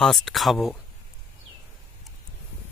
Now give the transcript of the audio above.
First খাবো।